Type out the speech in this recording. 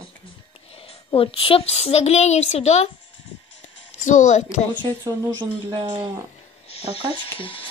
Вот, сейчас заглянем сюда. Золото. И получается, он нужен для прокачки?